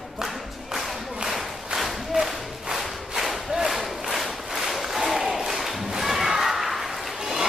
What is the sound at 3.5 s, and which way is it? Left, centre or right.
Crowd, centre.